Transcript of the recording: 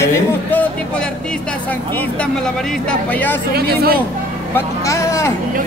Tenemos todo tipo de artistas, zanquistas, malabaristas, payasos, mimos, batucadas.